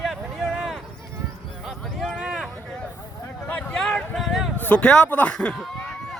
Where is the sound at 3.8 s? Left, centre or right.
Centre.